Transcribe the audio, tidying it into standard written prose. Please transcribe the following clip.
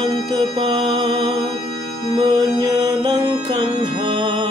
Tepat menyenangkan.